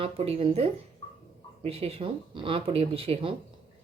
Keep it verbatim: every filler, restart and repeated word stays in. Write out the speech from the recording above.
மாப்பொடி வந்து விசேஷம், மாப்பொடி அபிஷேகம்.